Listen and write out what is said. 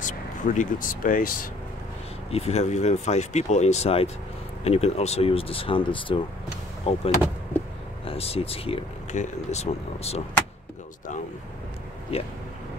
It's pretty good space if you have even 5 people inside, and you can also use these handles to open seats here. Okay, and this one also goes down. Yeah.